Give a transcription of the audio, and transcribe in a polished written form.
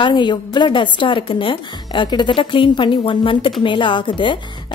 பாருங்க எவ்வளோ டஸ்ட்டாக இருக்குன்னு. கிட்டத்தட்ட க்ளீன் பண்ணி 1 மந்த்துக்கு மேலே ஆகுது.